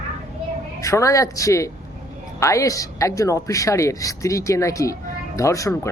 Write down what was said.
শোনা যাচ্ছে আইএস একজন অফিসারের স্ত্রীকে নাকি ধর্ষণ।